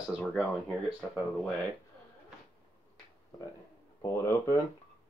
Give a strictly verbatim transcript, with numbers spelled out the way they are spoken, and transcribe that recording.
As we're going here, get stuff out of the way. But pull it open.